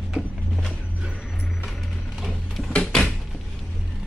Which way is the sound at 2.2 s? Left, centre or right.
Centre.